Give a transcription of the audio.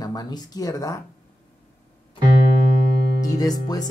La mano izquierda y después.